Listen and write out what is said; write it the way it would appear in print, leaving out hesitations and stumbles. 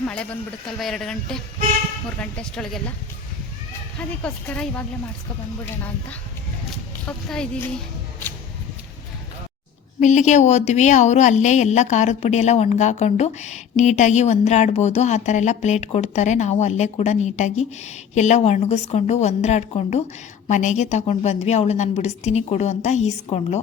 ಮಳೆ ಬಂದ್ಬಿಡುತ್ತಲ್ವ 2 ಗಂಟೆ 3 ಗಂಟೆ ಅಷ್ಟರೊಳಗೆಲ್ಲ, ಅದಕ್ಕೋಸ್ಕರ ಇವಾಗಲೇ ಮಾಡಿಸ್ಕೊ ಬಂದ್ಬಿಡೋಣ ಅಂತ ಹೋಗ್ತಾ ಇದ್ದೀವಿ. ಮಿಲ್ಲಿಗೆ ಹೋದ್ವಿ. ಅವರು ಅಲ್ಲೇ ಎಲ್ಲ ಖಾರದ ಪುಡಿ ಎಲ್ಲ ಒಣಗಾಕೊಂಡು ನೀಟಾಗಿ ಒಂದ್ರಾಡ್ಬೋದು, ಆ ಥರ ಎಲ್ಲ ಪ್ಲೇಟ್ ಕೊಡ್ತಾರೆ. ನಾವು ಅಲ್ಲೇ ಕೂಡ ನೀಟಾಗಿ ಎಲ್ಲ ಒಣಗಿಸ್ಕೊಂಡು ಒಂದ್ರಾಡ್ಕೊಂಡು ಮನೆಗೆ ತಗೊಂಡು ಬಂದ್ವಿ. ಅವಳು ನಾನು ಬಿಡಿಸ್ತೀನಿ ಕೊಡು ಅಂತ ಈಸ್ಕೊಂಡ್ಲು.